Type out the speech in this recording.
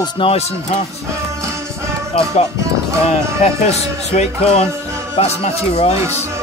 It's nice and hot. I've got peppers, sweet corn, basmati rice.